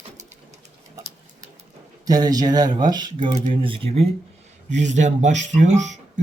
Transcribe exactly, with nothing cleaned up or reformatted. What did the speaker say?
Dereceler var. Gördüğünüz gibi yüzden başlıyor.